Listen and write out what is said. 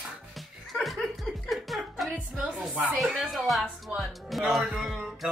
Dude, it smells the same as the last one. No, it doesn't.